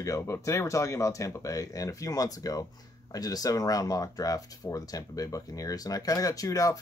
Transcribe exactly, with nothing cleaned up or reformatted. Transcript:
Ago. But today we're talking about Tampa Bay, and a few months ago, I did a seven-round mock draft for the Tampa Bay Buccaneers, and I kind of got chewed out.